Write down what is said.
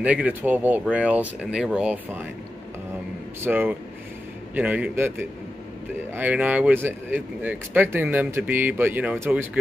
Negative 12 volt rails, and they were all fine. So, you know, I was expecting them to be, but you know, it's always good.